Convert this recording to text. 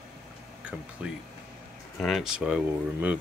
Complete. Alright, so I will remove